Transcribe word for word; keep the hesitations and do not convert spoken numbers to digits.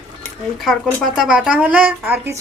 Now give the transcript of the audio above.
এই খারকোল পাতা বাটা হলে আর কিছু।